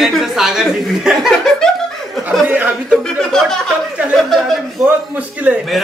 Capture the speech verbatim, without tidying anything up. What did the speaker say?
से सागर जीत गया। अभी अभी तो मुझे बहुत टफ चैलेंज है, अभी बहुत मुश्किल है।